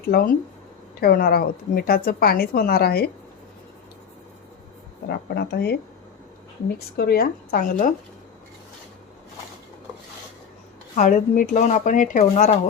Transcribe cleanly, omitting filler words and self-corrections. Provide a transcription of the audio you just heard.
लावून ठेवणार आहोत. मिठाचं पाणीच होणार आहे. तर आपण आता हे मिक्स करूया चांगलं. हळद मीठ लावून आपण हे ठेवणार आहोत.